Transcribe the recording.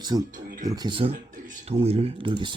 이렇게 해서 동의를 누르겠습니다.